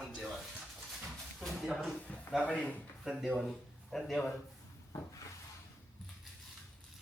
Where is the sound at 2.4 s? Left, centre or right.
Centre.